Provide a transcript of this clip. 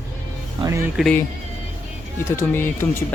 आणि इकडे इथं तुम्ही तुमची.